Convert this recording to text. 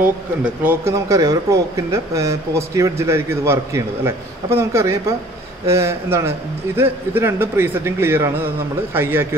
Clock ഉണ്ട്. Clock നമുക്കറിയാം, ഒരു ക്ലോക്കിന്റെ പോസിറ്റീവ് എഡ്ജിലായിരിക്കും ഇത് വർക്ക് ചെയ്യുന്നത് അല്ലേ. അപ്പോൾ നമുക്കറിയാം ഇപ്പോൾ എന്താണ് ഇത് രണ്ടും പ്രീസെറ്റും ക്ലിയർ ആണ്. അത് നമ്മൾ ഹൈ ആക്കി.